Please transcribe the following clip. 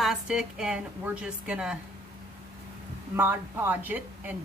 Plastic, and we're just gonna Mod Podge it and